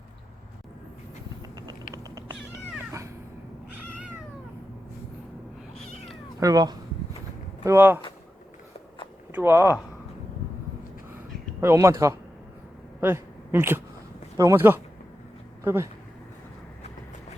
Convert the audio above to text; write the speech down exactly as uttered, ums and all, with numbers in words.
빨리 와. 빨리 와. 이쪽으로 와. 빨리 엄마한테 가. 빨리. 이렇게. 빨리 엄마한테 가. 빨리 빨리.